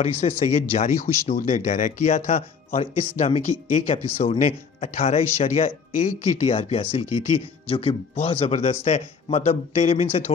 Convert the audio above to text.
और इसे सैयद जारी खुशनूद ने डायरेक्ट किया था और इस ड्रामे की एक एपिसोड ने 18.1 की टीआरपी हासिल की थी, जो कि बहुत ज़बरदस्त है। मतलब तेरे बिन से।